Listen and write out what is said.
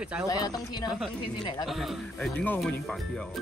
唔使啦，冬天啦，冬天先嚟啦咁。應該可唔可以影白啲啊？我？